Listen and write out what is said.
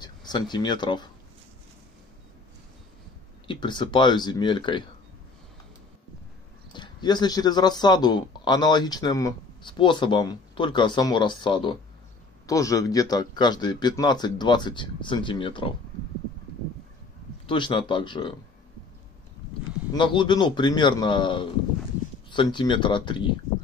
Сантиметров. И присыпаю земелькой. Если через рассаду, аналогичным способом, только саму рассаду, тоже где-то каждые 15-20 сантиметров. Точно так же. На глубину примерно сантиметра 3.